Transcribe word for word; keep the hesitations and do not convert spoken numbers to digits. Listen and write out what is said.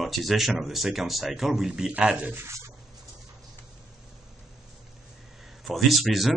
Amortization of the second cycle will be added. For this reason,